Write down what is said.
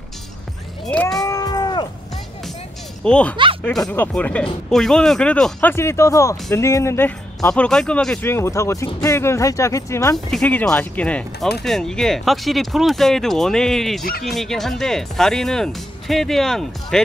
오! 그러니까 누가 보래. 오, 이거는 그래도 확실히 떠서 랜딩했는데 앞으로 깔끔하게 주행을 못하고 tic tac은 살짝 했지만 tic tac이 좀 아쉽긴 해. 아무튼 이게 확실히 frontside 180 느낌이긴 한데 다리는 최대한.